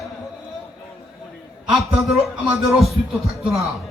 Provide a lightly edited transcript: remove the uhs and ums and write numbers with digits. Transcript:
আপনাদের আমাদের অস্তিত্ব থাকতো না।